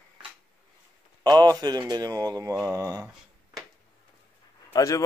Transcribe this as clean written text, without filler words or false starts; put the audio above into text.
Aferin benim oğluma. Acaba